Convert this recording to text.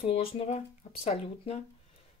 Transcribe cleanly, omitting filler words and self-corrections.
Сложного абсолютно.